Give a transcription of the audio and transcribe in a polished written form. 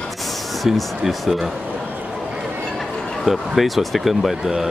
Since it's the place was taken by the